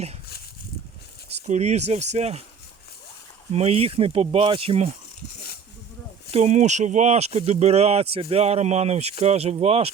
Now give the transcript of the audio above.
Скоріш за все, ми їх не побачимо. Тому що важко добиратися, да, Романович каже, важко.